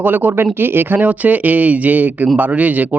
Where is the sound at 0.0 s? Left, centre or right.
Right.